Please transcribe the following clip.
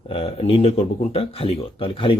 নির্ণয় করবো কোনটা? খালি ঘর। তাহলে খালি।